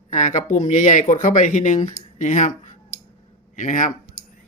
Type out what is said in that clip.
กับปุ่มใหญ่ๆ กดเข้าไปทีนึงนี่ครับ เห็นไหมครับ